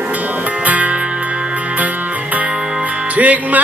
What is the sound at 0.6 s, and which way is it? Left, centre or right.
Music, right.